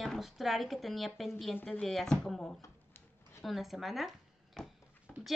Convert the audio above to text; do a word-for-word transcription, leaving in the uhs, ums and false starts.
Mostrar y que tenía pendiente de hace como una semana.